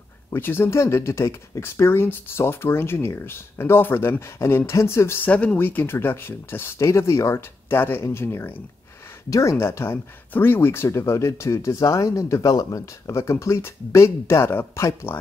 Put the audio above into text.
which is intended to take experienced software engineers and offer them an intensive 7-week introduction to state-of-the-art data engineering. During that time, 3 weeks are devoted to design and development of a complete big data pipeline.